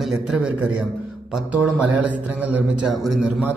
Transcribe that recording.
എത്ര പേർക്കറിയാം? 10ഓളം മലയാള ചിത്രങ്ങൾ നിർമ്മിച്ച ഒരു നിർമ്മാതാ.